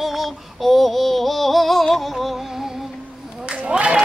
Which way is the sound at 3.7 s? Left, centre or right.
Right.